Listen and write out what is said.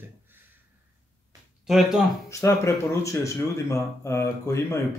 To je to. Šta preporučuješ ljudima koji imaju